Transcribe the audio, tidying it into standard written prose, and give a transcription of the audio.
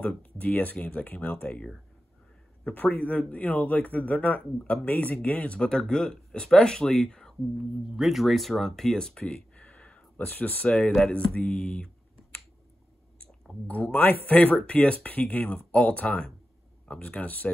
The DS games that came out that year. They're pretty, you know, like they're not amazing games, but they're good. Especially Ridge Racer on PSP. Let's just say that is my favorite PSP game of all time. I'm just going to say